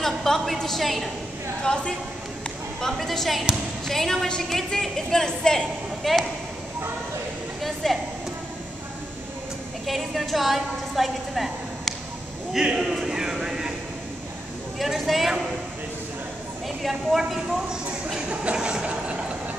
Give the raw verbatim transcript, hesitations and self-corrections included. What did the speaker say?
Gonna bump it to Shayna. Toss it. Bump it to Shayna. Shayna, when she gets it, is gonna set it, okay? She's gonna set it. And Katie's gonna try to spike it to Matt. Yeah. You understand? And if you have four people,